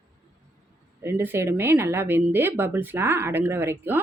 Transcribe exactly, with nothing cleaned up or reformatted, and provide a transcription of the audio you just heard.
ரெண்டு சைடுமே நல்லா வெந்து பபுள்ஸ்லாம் அடங்குற வரைக்கும்.